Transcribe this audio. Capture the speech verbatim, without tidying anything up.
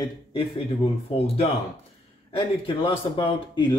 if it will fall down. And it can last about eleven.